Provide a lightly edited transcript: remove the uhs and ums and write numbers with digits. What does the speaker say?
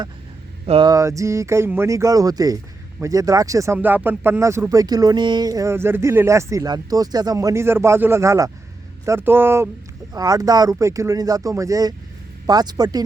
जी काही मणीगळ होते, म्हणजे द्राक्ष समजा आपण 50 रुपये किलोनी जर दिलेले असतील आणि तोच त्याचा मणी जर बाजूला झाला तर तो 8-10 रुपये किलोनी जातो, म्हणजे 5 पटीने.